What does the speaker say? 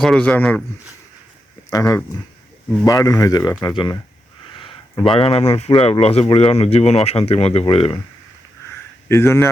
খরচ আপনার আপনার বার্ডেন হয়ে যাবে আপনার জন্য। বাগান আপনার পুরো লসে পড়ে যাবেন, জীবন অশান্তির মধ্যে পড়ে যাবেন। এই জন্যে।